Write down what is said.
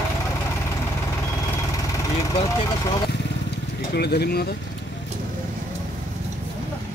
एक बार ते का 1.25 एक वेळ झाली मग आता.